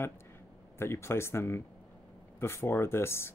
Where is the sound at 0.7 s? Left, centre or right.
Left.